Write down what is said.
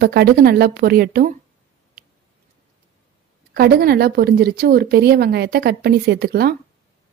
இப்போ கடுகு நல்லா பொரியட்டும். கடுகு நல்லா பொரிஞ்சிருச்சு. ஒரு பெரிய வெங்காயத்தை கட் பண்ணி சேர்த்துக்கலாம்.